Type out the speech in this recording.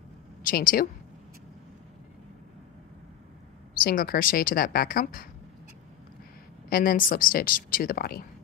Chain 2, single crochet to that back hump, and then slip stitch to the body.